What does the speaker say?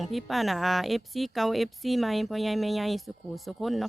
พี่ป้าน้าอา เอฟซีเก่า เอฟซีใหม่ พ่อใหญ่แม่ใหญ่สุผู้สุคนเนาะ